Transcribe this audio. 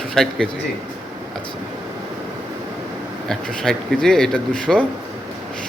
160 KG. জি। আচ্ছা, 160 KG, এটা 200।